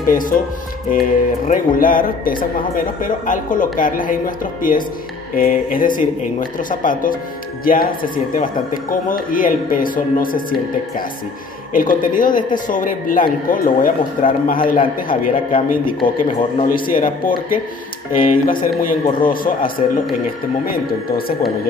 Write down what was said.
Peso regular, pesan más o menos, pero al colocarlas en nuestros pies, es decir, en nuestros zapatos, ya se siente bastante cómodo y el peso no se siente casi. El contenido de este sobre blanco lo voy a mostrar más adelante. Javier acá me indicó que mejor no lo hiciera porque iba a ser muy engorroso hacerlo en este momento. Entonces, bueno, yo